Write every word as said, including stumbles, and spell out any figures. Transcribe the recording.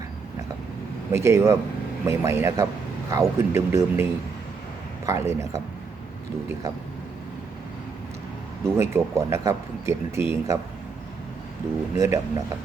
นะครับ ไม่ใช่ว่าใหม่ ๆ นะครับ ขาวขึ้นเดิมๆใน พระเลยนะครับ ดูดิครับ ดูให้จบก่อนนะครับเพิ่งเจ็ดนาทีเองครับ ดูเนื้อดำนะครับ